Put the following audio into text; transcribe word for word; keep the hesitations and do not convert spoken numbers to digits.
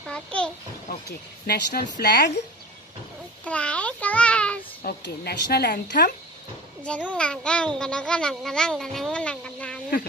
Okay. Okay. National flag? Try colors. Okay. National anthem?